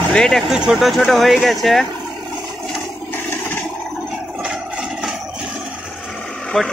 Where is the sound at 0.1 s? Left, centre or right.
Centre.